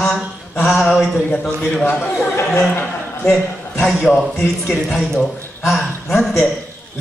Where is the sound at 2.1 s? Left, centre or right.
Left.